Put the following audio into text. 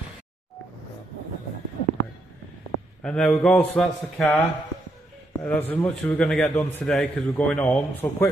And there we go, so that's the car. That's as much as we're going to get done today because we're going home. So quick.